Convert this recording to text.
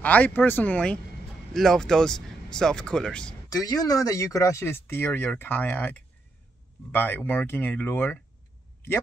I personally love those soft coolers. Do you know that you could actually steer your kayak by working a lure? Yep.